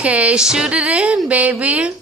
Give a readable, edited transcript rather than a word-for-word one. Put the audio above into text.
Okay, shoot it in, baby.